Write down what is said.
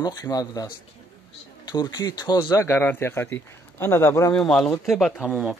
Қимат будааст. Туркӣ тоза, гарантия қатӣ. Ана дар бораи ҳамин маълумот баъд тамом.